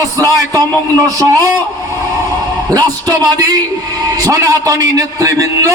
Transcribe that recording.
রায় তমোঘ্ন সহ রাষ্ট্রবাদী সনাতনী নেতৃবৃন্দ।